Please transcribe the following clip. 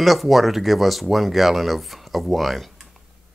Enough water to give us 1 gallon of wine.